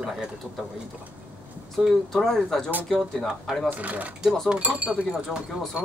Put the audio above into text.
な部屋で撮った方がいいとか、そういう撮られた状況っていうのはありますんで、でもその撮った時の状況をその